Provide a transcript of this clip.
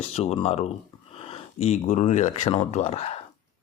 ఉన్నారు ఈ గురుని లక్షణం ద్వారా.